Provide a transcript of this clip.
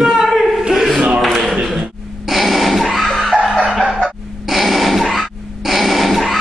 An R-rated.